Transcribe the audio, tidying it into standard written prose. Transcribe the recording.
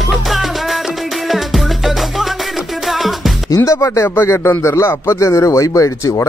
இந்த பாட்டை எப்ப கேட்டோன்னு தெரியல, அப்பத்துல இருந்து வைப் ஆயிடுச்சு.